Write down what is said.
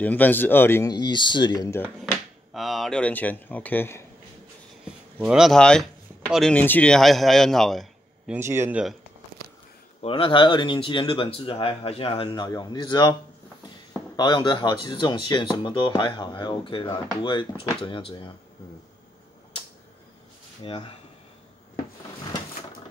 年份是2014年的，啊，6年前，OK。我那台2007年还很好哎，07年的。我的那台2007年日本制的还现在还很好用，你只要保养得好，其实这种线什么都还好，还 OK 啦，不会说怎样怎样，嗯。哎呀。